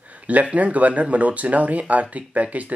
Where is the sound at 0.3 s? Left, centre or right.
Right.